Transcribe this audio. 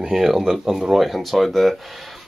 Here on the right hand side there.